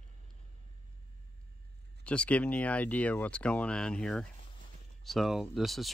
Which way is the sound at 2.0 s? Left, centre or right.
Centre.